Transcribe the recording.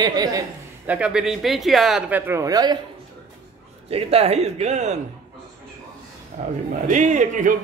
Tá cabelinho penteado, Petrônio, olha. Chega que tá risgando. Ave Maria, que jogo.